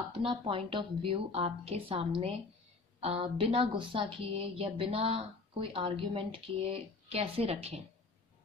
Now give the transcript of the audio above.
अपना point of view आपके सामने बिना गुस्सा किए या बिना कोई आर्ग्यूमेंट किए कैसे रखें।